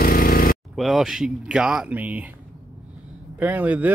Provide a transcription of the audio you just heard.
Well, she got me. Apparently